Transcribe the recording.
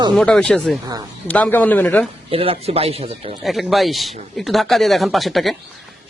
মোটা বেশি আছে। হ্যাঁ। দাম কেমন নেবেন এটা? এটা রাখছি 22,000 টাকা। 1,22,000। একটু ধাক্কা দিয়ে দেখান পাশেরটাকে।